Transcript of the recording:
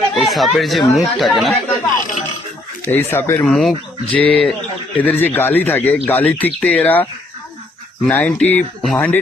এই সাপের যে মুখ থাকে না, এই সাপের মুখ যে এদের যে গালি থাকে, গালি থেকে এরা 90 100।